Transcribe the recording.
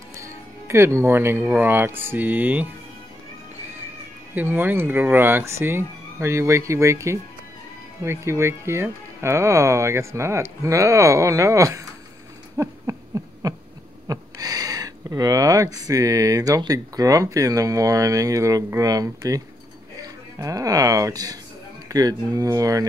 Good morning, Roxy. Good morning, little Roxy. Are you wakey wakey? Wakey wakey yet? Oh, I guess not. No, oh no. Roxy, don't be grumpy in the morning, you little grumpy. Ouch. Good morning.